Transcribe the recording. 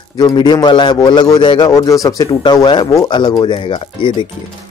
जो मीडियम वाला है वो अलग हो जाएगा और जो सबसे टूटा हुआ है वो अलग हो जाएगा। ये देखिए।